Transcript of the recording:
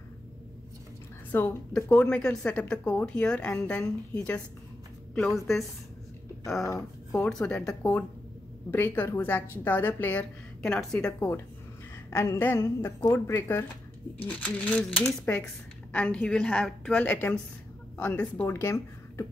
So the Codemaker set up the code here, and then he just closed this code so that the code breaker, who is actually the other player, cannot see the code. And then the code breaker will use these pegs, and he will have 12 attempts on this board game to